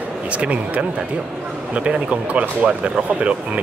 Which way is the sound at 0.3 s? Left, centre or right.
Right.